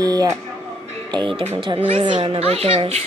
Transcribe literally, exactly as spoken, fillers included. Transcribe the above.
A different time, nobody cares.